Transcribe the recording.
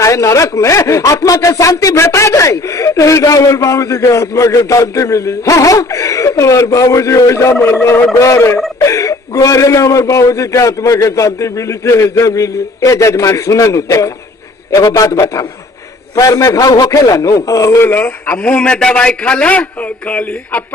चाहे नरक में आत्मा के शांति भेटा जाए। हमारे बाबूजी के आत्मा के शांति मिली। हाँ। हमारे बाबूजी वैसा मरला गोरे गोरे ना हमारे बाबूजी के आत्मा के शांति मिली के ऐसा मिली। ए जजमान सुन नु, देखो एगो बात बताओ, पैर में घाव होखेला नु? हाँ होला। आ मुंह में दवाई खा ला? हाँ, खा ली। आ।